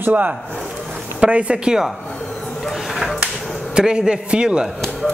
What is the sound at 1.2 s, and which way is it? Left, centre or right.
Speech, right.